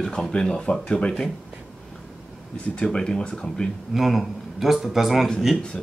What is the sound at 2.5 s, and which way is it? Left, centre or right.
Speech, left.